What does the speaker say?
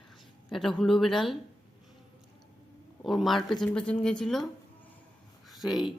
একটা হুলো বেড়াল ওর মার পেছন পেছন গেছিলো, সেই।